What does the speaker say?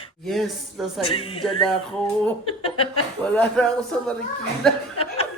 Yes, nasa India na ako. Wala na ako sa Marikina.